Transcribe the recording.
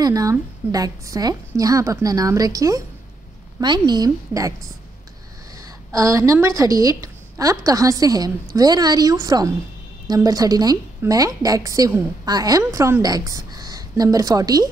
मेरा नाम डैक्स है, यहाँ आप अपना नाम रखिए, my name Dax. Number 38, आप कहाँ से हैं? Where are you from? Number 39, मैं डैक्स से हूँ, I am from Dax. Number 40।